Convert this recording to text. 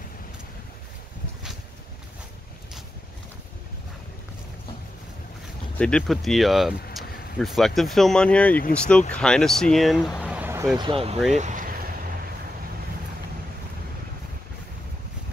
They did put the reflective film on here. You can still kind of see in, but it's not great.